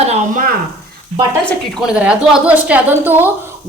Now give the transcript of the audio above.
ಅಮ್ಮ button set ಇಟ್ಕೊಂಡಿದ್ದಾರೆ. ಅದು ಅಷ್ಟೇ, ಅದಂತೂ.